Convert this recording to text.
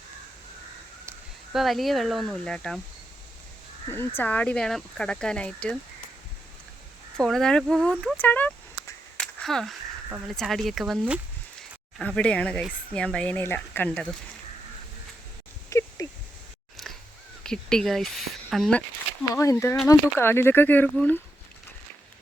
ഇപ്പോൾ വലിയ വെള്ളമൊന്നുമില്ല കേട്ടോ. ചാടി വേണം കടക്കാനായിട്ട്. ഫോണ് താഴെ പോകുന്നു, ചാടാം. അപ്പം നമ്മൾ ചാടിയൊക്കെ വന്നു. അവിടെയാണ് ഗൈസ് ഞാൻ വയനയില കണ്ടത്. കിട്ടി കിട്ടി ഗൈസ്. അന്ന് എന്താണോ കാലിലൊക്കെ കയറി പോണു.